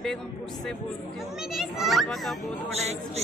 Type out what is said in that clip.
बेगमपुर से बोलती हूँ। बाबा का बहुत बड़ा।